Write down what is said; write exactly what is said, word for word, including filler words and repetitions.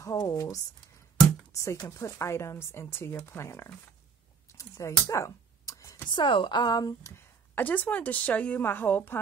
Holes so you can put items into your planner. There you go. So um, I just wanted to show you my hole punch.